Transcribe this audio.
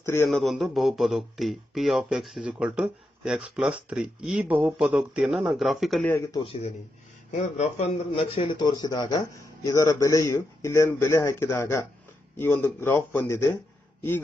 3 ಅನ್ನೋದು ಒಂದು ಬಹುಪದೋಕ್ತಿ. P of x is equal to x plus 3. ಈ ಬಹುಪದೋಕ್ತಿಯನ್ನು ನಾನು ಗ್ರಾಫಿಕಲಿ ಆಗಿ ತೋರಿಸಿದ್ದೇನೆ. ಗ್ರಾಫ್ ಅಂದ್ರೆ ನಕ್ಷೆಯಲ್ಲಿ ತೋರಿಸಿದಾಗ ಇದರ ಬೆಲೆಯು ಇಲ್ಲೇನು ಬೆಲೆ ಹಾಕಿದಾಗ ಈ ಒಂದು ಗ್ರಾಫ್ ಬಂದಿದೆ. ಈ.